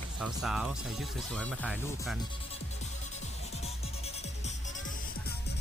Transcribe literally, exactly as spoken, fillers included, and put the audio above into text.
สาวๆ ใส่ชุดสวยๆ มาถ่ายรูปกัน